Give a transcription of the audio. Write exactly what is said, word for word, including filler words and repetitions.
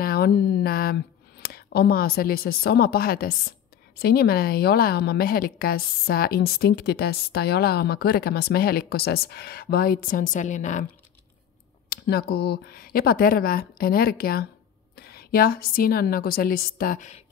On äh, oma sellises oma pahedes. See inimene ei ole oma mehelikes äh, instinktides, ta ei ole oma kõrgemas mehelikkuses, vaid see on selline nagu ebaterve energia. Jah, siin on nagu sellist.